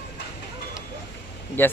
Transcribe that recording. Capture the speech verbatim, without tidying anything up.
Yes.